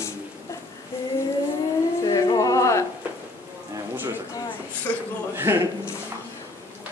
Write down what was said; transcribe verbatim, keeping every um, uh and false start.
すごい。ね、面白い作品です。すごい。